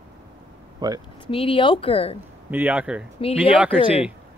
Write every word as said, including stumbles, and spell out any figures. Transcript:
What? It's mediocre. Mediocre. Mediocrity. Mediocrity.